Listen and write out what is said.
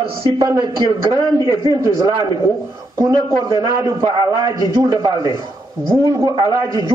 Participa naquele grande evento islâmico que é coordenado por Alhaji Julda Balde, vulgo Alhaji.